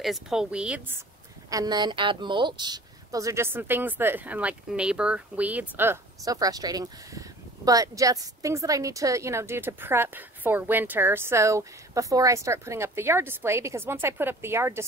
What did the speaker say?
Is pull weeds and then add mulch. Those are just some things that, and like neighbor weeds, ugh, so frustrating. But just things that I need to, you know, do to prep for winter. So before I start putting up the yard display, because once I put up the yard